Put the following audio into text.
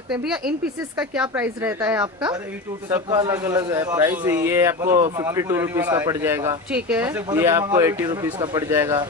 भैया इन पीसेस का क्या प्राइस रहता है आपका? सबका अलग अलग है प्राइस। ये आपको 52 रुपीज का पड़ जाएगा। ठीक है। ये आपको 80 रुपीज का पड़ जाएगा।